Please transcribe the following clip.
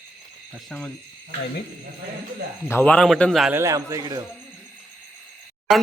कशामध्ये? ढवारा मटण झालेलं आहे आमच्या इकडं.